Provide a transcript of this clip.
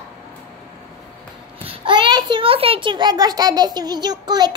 Olha, se você tiver gostado desse vídeo, clica.